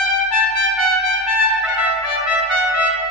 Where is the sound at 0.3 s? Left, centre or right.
Left.